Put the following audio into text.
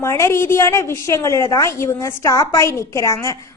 மன ரீதியான விஷயங்களில தான் இவங்க ஸ்டாப் ஆகி நிற்கிறாங்க.